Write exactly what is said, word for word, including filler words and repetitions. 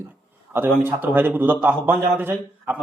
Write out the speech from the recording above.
অতএব আমি ছাত্র ভাইদের প্রতি উদাত্ত আহ্বান জানাতে চাই। আপনারা।